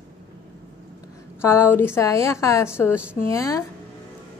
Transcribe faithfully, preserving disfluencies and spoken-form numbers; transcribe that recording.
Kalau di saya kasusnya.